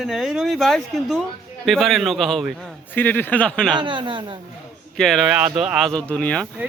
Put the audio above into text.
এইরকমই বাইশ কিন্তু পেপারের নৌকা হবে, সিরেটে যাবে না। না না না না। কে রে আজ দুনিয়া।